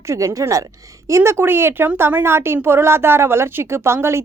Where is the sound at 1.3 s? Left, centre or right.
Right.